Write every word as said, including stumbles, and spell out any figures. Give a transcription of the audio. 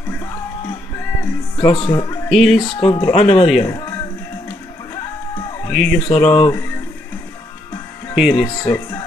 Cosa Iris contro Anna Maria. Io sarò Iris.